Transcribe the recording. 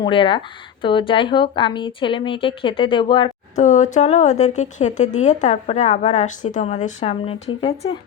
কুঁড়েরা। তো যাই হোক, আমি ছেলে মেয়েকে খেতে দেবো। আর তো চলো ওদেরকে খেতে দিয়ে তারপরে আবার আসছি তোমাদের সামনে, ঠিক আছে?